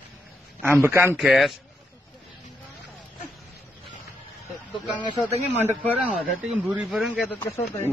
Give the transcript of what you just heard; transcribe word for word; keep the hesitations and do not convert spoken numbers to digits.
Ambekan, guys. Tukang syutingnya mandek barang lah, dadi mburi barang ketut kesoting.